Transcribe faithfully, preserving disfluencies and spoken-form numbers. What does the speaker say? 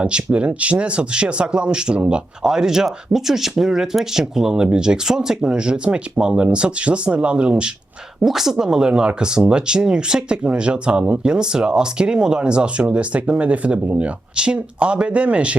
Çiplerin Çin'e satışı yasaklanmış durumda. Ayrıca bu tür çipleri üretmek için kullanılabilecek son teknoloji üretim ekipmanlarının satışı da sınırlandırılmış. Bu kısıtlamaların arkasında Çin'in yüksek teknoloji atağının yanı sıra askeri modernizasyonu destekleme hedefi de bulunuyor. Çin, A B D menşeli